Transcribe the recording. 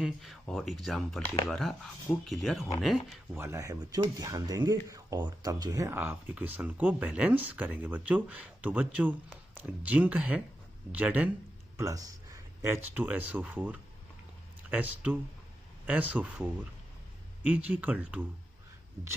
और एग्जाम्पल के द्वारा आपको क्लियर होने वाला है बच्चों, ध्यान देंगे और तब जो है आप इक्वेशन को बैलेंस करेंगे बच्चों। तो बच्चों जिंक है Zn plus H2SO4 H2SO4 is equal to।